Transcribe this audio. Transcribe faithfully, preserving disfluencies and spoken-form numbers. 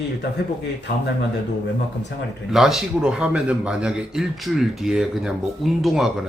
일단 회복이 다음 날만 돼도 웬만큼 생활이 되니까. 라식으로 하면은 만약에 일주일 뒤에 그냥 뭐 운동하거나.